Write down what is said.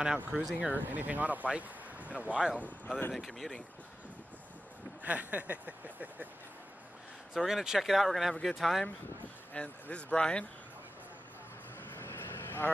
Out cruising or anything on a bike in a while other than commuting. So we're gonna check it out. We're gonna have a good time. And this is Brian. All